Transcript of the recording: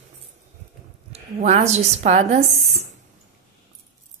O Ás de Espadas.